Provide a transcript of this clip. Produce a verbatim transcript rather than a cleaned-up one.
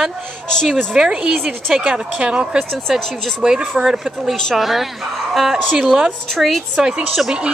She was very easy to take out of kennel. Kristen said she just waited for her to put the leash on her. Uh, she loves treats, so I think she'll be easy.